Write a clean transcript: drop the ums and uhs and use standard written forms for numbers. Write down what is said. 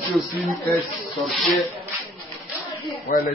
Aussi une ex-sorcière. Ouais, les